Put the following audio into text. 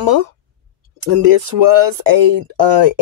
And this was a